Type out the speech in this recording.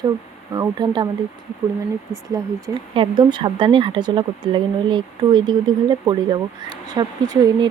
উঠানটা আমাদের কি পরিমাণে পিছলা হয়েছে, একদম সাবধানে হাঁটাচলা করতে লাগে, নইলে একটু এদিক ওদিক হলে পড়ে যাব। সব কিছু এনে।